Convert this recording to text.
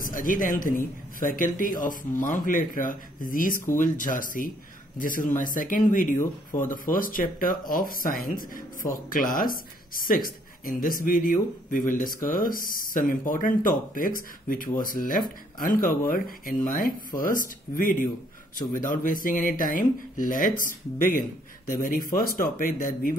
Ajit Anthony, faculty of Mount Litera Zee School, Jhansi. This is my second video for the first chapter of science for class 6th. In this video, we will discuss some important topics which was left uncovered in my first video. So without wasting any time, let's begin. The very first topic that we